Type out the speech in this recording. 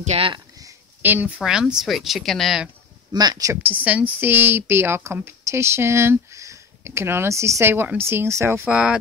Get in France, which are going to match up to Scentsy, be our competition. I can honestly say what I'm seeing so far.